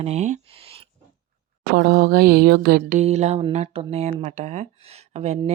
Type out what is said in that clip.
పొడవుగా ఏయో గడ్డిలా ఉన్నట్టు ఉన్నాయన్నమాట. అవన్నీ.